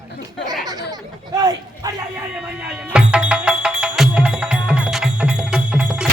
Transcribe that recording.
ஏய், அடி, அடி, அடி, அடி, அடி, அடி.